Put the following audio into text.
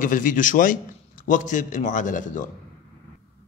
الفيديو شوي واكتب المعادلات هدول.